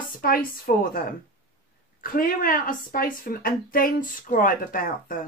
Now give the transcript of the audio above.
Space for them. Clear out a space for them and then scribe about them.